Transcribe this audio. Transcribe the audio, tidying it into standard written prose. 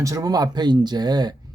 보면 앞에 이제